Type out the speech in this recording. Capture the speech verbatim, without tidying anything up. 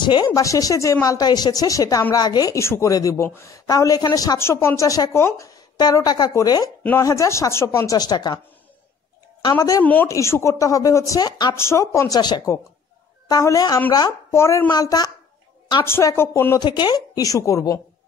বা শেষে যে মালটা এসেছে সেটা আমরা আগে ইস্যু করে দিব। তাহলে এখানে সাতশো পঞ্চাশ একক তেরো টাকা করে নয় হাজার সাতশো পঞ্চাশ টাকা। আমাদের মোট ইস্যু করতে হবে হচ্ছে আটশো পঞ্চাশ একক। তাহলে আমরা পরের মালটা আটশো একক পণ্য থেকে ইস্যু করব।